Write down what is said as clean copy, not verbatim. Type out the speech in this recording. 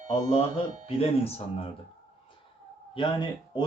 Allah'ı bilen insanlardı. Yani o